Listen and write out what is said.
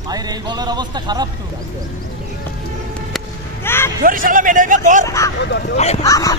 ভাই এই বলের অবস্থা খারাপ তো। জোরে শালা মেনে কর।